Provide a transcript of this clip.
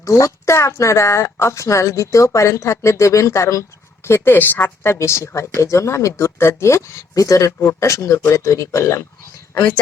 দুধটা আপনারা অপশনাল দিতেও পারেন, থাকলে দেবেন, কারণ খেতে স্বাদটা বেশি হয়। এই জন্য আমি দুধটা দিয়ে ভিতরের পুরটা সুন্দর করে তৈরি করলাম। আমি।